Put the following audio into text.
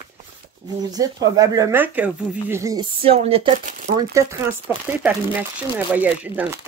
Vous vous dites probablement que vous vivriez, si on était transporté par une machine à voyager dans le temps.